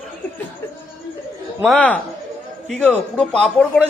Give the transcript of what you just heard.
মা কি গো, পুরো পাপড় করে।